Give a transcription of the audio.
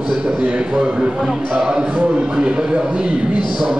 Cette quatrième épreuve, le prix Aradifo, le prix Reverdy, 800.